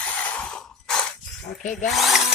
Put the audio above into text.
Oke guys.